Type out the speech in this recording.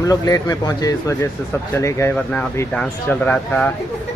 हम लोग लेट में पहुंचे, इस वजह से सब चले गए, वरना अभी डांस चल रहा था।